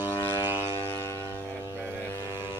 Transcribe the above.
That's badass right there.